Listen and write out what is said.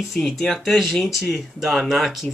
Enfim, tem até gente da ANAC.